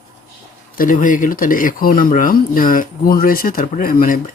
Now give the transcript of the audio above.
তাহলে হয়ে গেল। তাহলে এখন আমরা গুণ রয়েছে, তারপরে মানে।